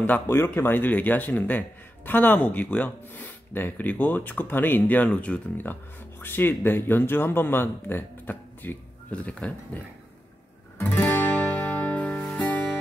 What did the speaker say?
뭐 이렇게 많이들 얘기하시는데 탄화목이고요. 네, 그리고 축구판은 인디안 로즈우드입니다. 혹시 네, 연주 한 번만 네, 부탁드려도 될까요? 네.